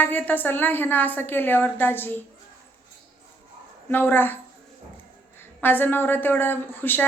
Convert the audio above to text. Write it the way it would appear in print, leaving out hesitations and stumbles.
राग येत असेल ना ह्यांना असं केल्यावर. दाजी, नवरा, माझा नवरा तेवढा हुशार.